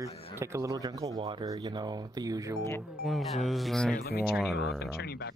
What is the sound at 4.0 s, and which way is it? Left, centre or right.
Speech, left.